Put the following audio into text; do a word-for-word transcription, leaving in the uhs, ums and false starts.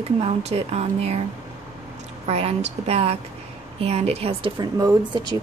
You can mount it on there right onto the back, and it has different modes that you